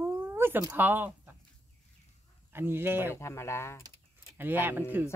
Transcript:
ย สมพอ อันนี้แล้ว บ่ได้ธรรมดา อันนี้แหละมันถือ